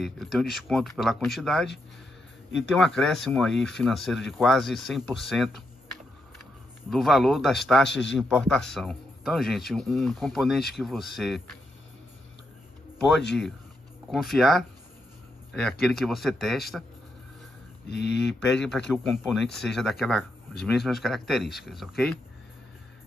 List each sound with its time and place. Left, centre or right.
0.0 s speech: centre
2.7 s speech: centre
6.9 s speech: centre
7.9 s speech: left
8.2 s speech: centre
14.1 s speech: centre
17.8 s speech: left
18.5 s speech: centre